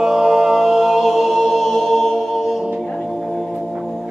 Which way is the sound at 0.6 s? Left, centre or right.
Centre.